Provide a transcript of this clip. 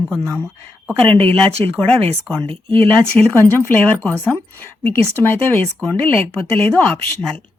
తురుముకుందాము. ఒక 2 ఇలాచీలు కూడా వేసుకోండి. ఈ ఇలాచీలు కొంచెం ఫ్లేవర్ కోసం, మీకు ఇష్టమైతే వేసుకోండి, లేకపోతే లేదు, ఆప్షనల్.